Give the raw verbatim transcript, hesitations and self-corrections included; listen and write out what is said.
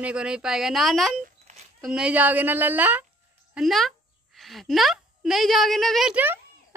को नहीं पाएगा ना आनंद, तुम नहीं जाओगे ना लल्ला, ना ना नहीं जाओगे ना बेटा।